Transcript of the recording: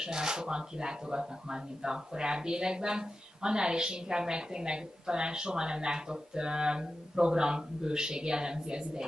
Olyan sokan kilátogatnak majd, mint a korábbi években. Annál is inkább, mert tényleg talán soha nem látott programbőség jellemzi az idei.